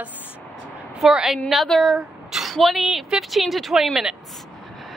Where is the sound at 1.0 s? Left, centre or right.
Centre.